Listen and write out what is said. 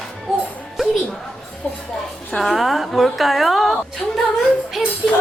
오, 키링. 자, 뭘까요? 정답은 팬티.